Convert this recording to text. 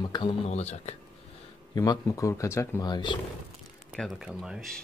Bakalım ne olacak. Yumak mı korkacak, Maviş mi? Gel bakalım Maviş.